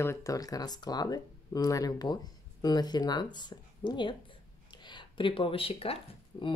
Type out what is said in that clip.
Делать только расклады на любовь, на финансы? Нет. При помощи карт.